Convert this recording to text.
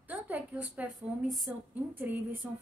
Tanto é que os perfumes são incríveis, são